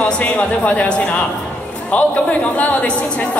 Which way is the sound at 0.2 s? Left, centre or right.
Left.